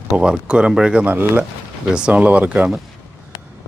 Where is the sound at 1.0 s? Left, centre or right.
Right.